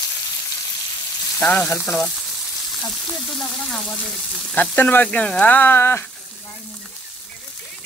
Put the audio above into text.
நானும் ஹெல்ப் பண்ணவா? கத்தி எடுத்துருந்தா கூட நான் பாட்டு. கத்தன் பாக்கங்க.